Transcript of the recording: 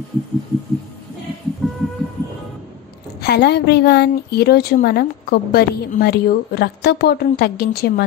hello everyone, ఈరోజు మనం కొబ్బరి మరియు రక్తపోటును తగ్గించే